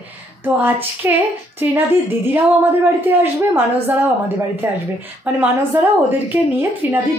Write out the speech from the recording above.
তো আজকে ত্রিনাদির দিদিরাও আমাদের বাড়িতে আসবে, মানসদারাও আমাদের বাড়িতে আসবে, মানে মানসদারাও ওদেরকে নিয়ে ত্রিনাদির।